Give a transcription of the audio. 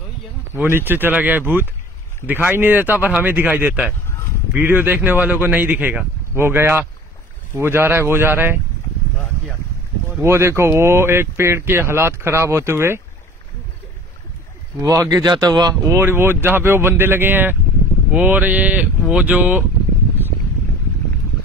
वो नीचे चला गया है भूत, दिखाई नहीं देता पर हमें दिखाई देता है, वीडियो देखने वालों को नहीं दिखेगा। वो गया, वो जा रहा है, वो जा रहा है। वो देखो, वो एक पेड़ के हालात खराब होते हुए वो आगे जाता हुआ, वो जहाँ पे वो बंदे लगे हैं वो, और ये वो जो।